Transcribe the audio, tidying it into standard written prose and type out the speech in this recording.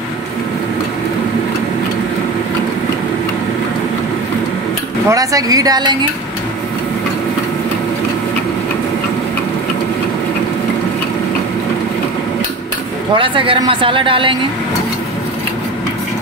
थोड़ा सा घी डालेंगे। थोड़ा सा गरम मसाला डालेंगे।